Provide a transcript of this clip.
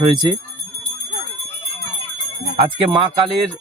হয়েছে। আজকে মা কালীর